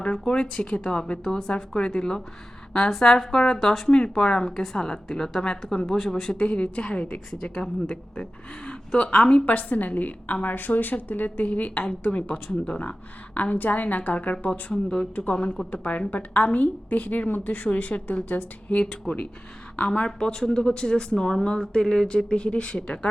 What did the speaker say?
Order করেছি, খেতে হবে, তো সার্ভ করে দিল। সার্ভ করার 10 মিনিট পর আমাকে সালাদ দিল। তো আমি এতক্ষণ বসে বসে তেহেরির চেহারাই দেখছি যে কেমন দেখতে। তো আমি পার্সোনালি আমার সরিষার তেলের তেহেরি একদমই পছন্দ না। আমি জানি না কার কার পছন্দ, একটু কমেন্ট করতে পারেন, বাট আমি তেহেরির মধ্যে সরিষার তেল জাস্ট হেট করি। আমার পছন্দ হচ্ছে জাস্ট নর্মাল তেলের যে তেহেরি সেটা।